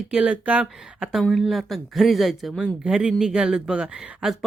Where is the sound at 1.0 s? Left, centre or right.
Centre.